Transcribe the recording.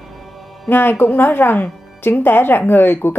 Ngài cũng nói rằng chứng tá rạng ngời của